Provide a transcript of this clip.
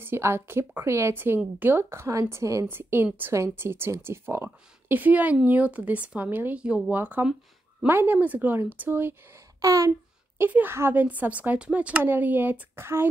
You I'll keep creating good content in 2024. If you are new to this family, you're welcome. My name is Glory Mtui, and if you haven't subscribed to my channel yet,